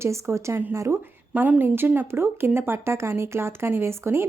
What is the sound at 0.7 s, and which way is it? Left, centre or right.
Speech, right.